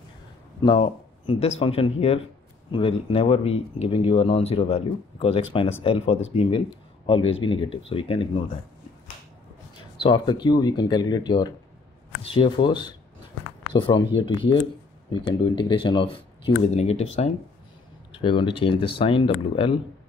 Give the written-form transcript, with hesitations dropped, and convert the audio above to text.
Now this function here will never be giving you a non-zero value because x minus L for this beam will always be negative, so we can ignore that. So after Q, we can calculate your shear force. So from here to here, we can do integration of Q with negative sign. So we are going to change this sign, WL.